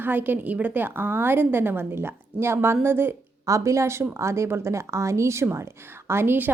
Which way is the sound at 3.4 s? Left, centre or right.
Right.